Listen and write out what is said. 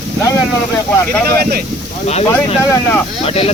99 रुपये एक वार. किती 99? 22 99. हॉटेलला.